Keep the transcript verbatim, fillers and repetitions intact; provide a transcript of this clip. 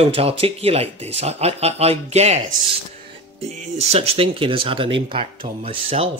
Don't articulate this. I, I, I guess such thinking has had an impact on myself.